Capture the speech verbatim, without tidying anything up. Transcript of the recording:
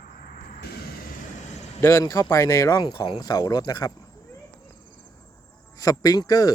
เดินเข้าไปในร่องของเสารถนะครับ สปริงเกอร์